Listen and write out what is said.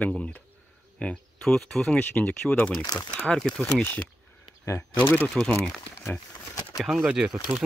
된 겁니다. 예, 두 송이씩 이제 키우다 보니까 다 이렇게 두 송이씩. 예, 여기도 두 송이. 예, 이렇게 한 가지에서 두